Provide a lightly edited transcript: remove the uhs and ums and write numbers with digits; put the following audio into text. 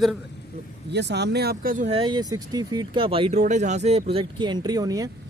इधर ये सामने आपका जो है ये 60 फीट का वाइड रोड है जहाँ से प्रोजेक्ट की एंट्री होनी है।